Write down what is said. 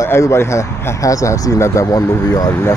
Everybody has to have seen that one movie on Netflix.